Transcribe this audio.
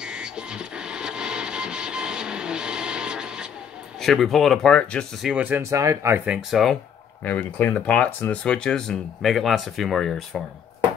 Should we pull it apart just to see what's inside? I think so. Maybe we can clean the pots and the switches and make it last a few more years for them.